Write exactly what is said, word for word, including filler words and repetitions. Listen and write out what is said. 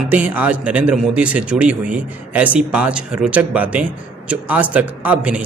जानते हैं आज नरेंद्र मोदी से जुड़ी हुई ऐसी पांच रोचक बातें जो आज तक आप भी नहीं।